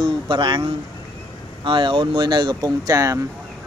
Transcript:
បារាំង ហើយអូនមួយនៅកំពង់ចាម។